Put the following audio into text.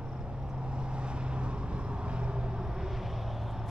(no speech)